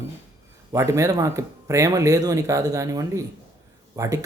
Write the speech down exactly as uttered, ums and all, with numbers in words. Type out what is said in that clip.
వాటి మీద మనకి ప్రేమ లేదు అని కాదు కానివ్వండి, వాటికి.